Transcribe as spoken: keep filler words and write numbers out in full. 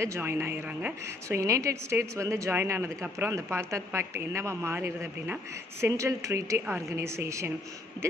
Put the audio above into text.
Join ஆயிடுறாங்க. So United states வந்து join ஆனதுக்கப்புறம் அந்த பாக்தாத் பேக்ட் என்னவா மாறிடுது அப்படின்னா central treaty organisation.